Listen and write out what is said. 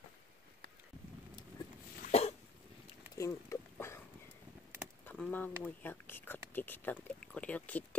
テント卵焼き買ってきたんで、これを切って。